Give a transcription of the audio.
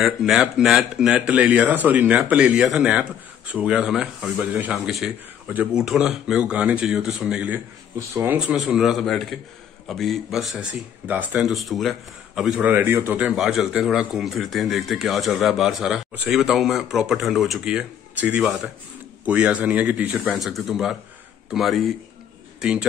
Nap net net ले लिया था, सॉरी नैप ले लिया था, नैप सो गया था मैं। अभी बज रहे हैं शाम के 6 और जब उठो ना मेरे को गाने चाहिए होते सुनने के लिए, तो सॉन्ग्स मैं सुन रहा था बैठ के। अभी बस ऐसी दास्तान दस्तूर है। अभी थोड़ा रेडी होते होते हैं, बाहर चलते हैं, थोड़ा घूम फिरते हैं, देखते हैं क्या चल रहा है बाहर सारा। और सही बताऊं मैं, प्रॉपर ठंड हो चुकी है, सीधी बात है। कोई ऐसा नहीं है कि टी शर्ट पहन सकते तुम बाहर, तुम्हारी 3-4।